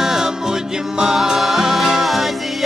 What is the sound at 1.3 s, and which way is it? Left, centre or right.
Music, centre.